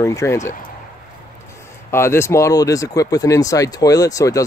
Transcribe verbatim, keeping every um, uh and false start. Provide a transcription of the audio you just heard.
During transit. Uh, this model, it is equipped with an inside toilet, so it does